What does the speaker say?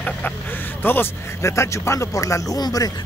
Todos le están chupando por la lumbre.